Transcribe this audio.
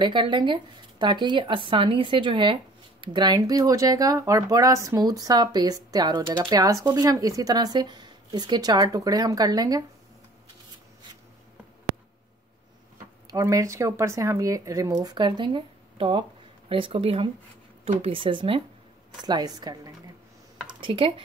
कर लेंगे ताकि ये आसानी से जो है ग्राइंड भी हो जाएगा और बड़ा स्मूथ सा पेस्ट तैयार हो जाएगा। प्याज को भी हम इसी तरह से इसके 4 टुकड़े हम कर लेंगे और मिर्च के ऊपर से हम ये रिमूव कर देंगे टॉप, और इसको भी हम 2 पीसेस में स्लाइस कर लेंगे, ठीक है।